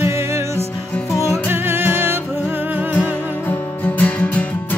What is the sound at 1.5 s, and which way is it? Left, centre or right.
Music, right.